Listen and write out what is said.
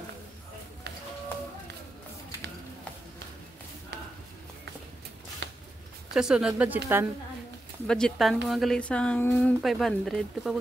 Sa sunod, budgetan. Budgetan ko nga gali sang 500 to pa.